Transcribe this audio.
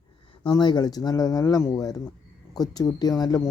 നന്നായി കളിച്ചു. നല്ല നല്ല മൂവായിരുന്നു. കൊച്ചു കുട്ടി നല്ല.